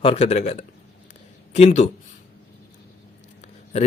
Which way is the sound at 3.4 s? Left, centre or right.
Left.